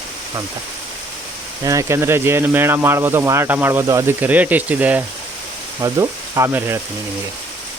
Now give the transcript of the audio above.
ಅಂತ. ಏನಕ್ಕೆಂದರೆ ಜೇನು ಮೇಣ ಮಾಡ್ಬೋದು, ಮಾರಾಟ ಮಾಡ್ಬೋದು, ಅದಕ್ಕೆ ರೇಟ್ ಎಷ್ಟಿದೆ ಅದು ಆಮೇಲೆ ಹೇಳ್ತೀನಿ ನಿಮಗೆ.